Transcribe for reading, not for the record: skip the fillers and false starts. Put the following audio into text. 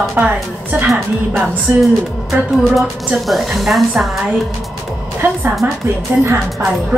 ต่อไปสถานีบางซื่อประตูรถจะเปิดทางด้านซ้าย ท่านสามารถเปลี่ยนเส้นทางไป